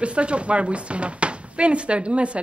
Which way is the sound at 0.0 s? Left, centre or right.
Right.